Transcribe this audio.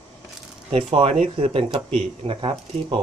ในฟอยล์นี่คือเป็นกะปินะครับที่ผ